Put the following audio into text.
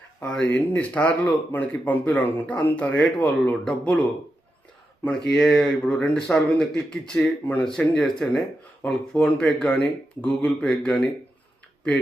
ఎన్ని స్టార్లు మనకి పంపించాలనుకుంటే అంత రేటు వాళ్ళు డబ్బులు మనకి ఇప్పుడు 2 స్టార్ల మీద క్లిక్ ఇచ్చి మనం సెండ్ చేస్తేనే వాళ్ళకి ఫోన్పేకి కానీ గూగుల్ పేకి కానీ.